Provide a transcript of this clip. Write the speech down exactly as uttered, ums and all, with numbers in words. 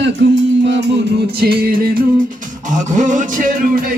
గుమ్మమును చేరెను అగోచరుడై.